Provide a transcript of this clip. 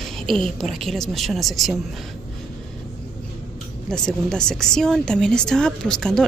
Y por aquí les muestro una sección, la segunda sección. También estaba buscando